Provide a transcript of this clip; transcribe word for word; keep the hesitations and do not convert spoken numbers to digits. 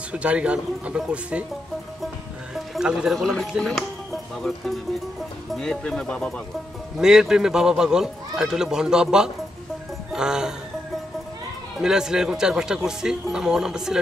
জারি গান আমরা করছি। কালকে যেটা করলাম কি নাম? বাবার প্রেমে মেয়ে, মেয়ের প্রেমে বাবা পাগল, মেয়ের প্রেমে বাবা পাগল, আর এটা হলো ভণ্ড আব্বা। মিলা ছিল এরকম চার পাঁচটা করছি। নাম আমরা।